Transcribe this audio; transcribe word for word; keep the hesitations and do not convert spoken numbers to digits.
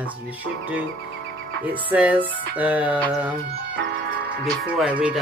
As you should do. It says, uh, before I read